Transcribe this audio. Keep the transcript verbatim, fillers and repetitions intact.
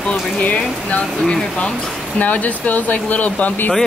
Over here, now let's look at her bumps. Now it just feels like little bumpy. Oh yeah.